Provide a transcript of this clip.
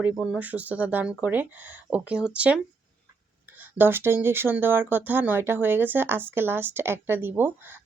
পরিপূর্ণ সুস্থতা দান করে। ওকে হচ্ছে 10টা ইনজেকশন দেওয়ার কথা, 9টা হয়ে গেছে, আজকে লাস্ট একটা দিব।